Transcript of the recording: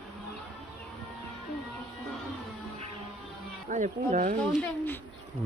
Ai cũng đỡ.